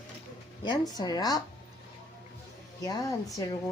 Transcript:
Yan, sarap. Yan, si.